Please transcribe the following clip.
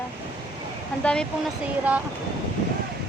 Ang dami pong nasira.